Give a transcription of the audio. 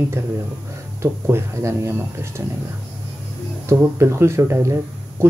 कर रहे हो तो कोई फ़ायदा नहीं है मॉक टेस्ट देने का, तो वो बिल्कुल फ्यूटाइल है। कुछ।